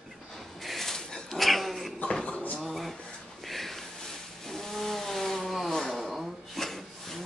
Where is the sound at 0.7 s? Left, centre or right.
Centre.